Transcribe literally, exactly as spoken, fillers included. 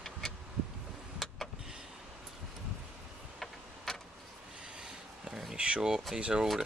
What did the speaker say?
They're only short. These are all the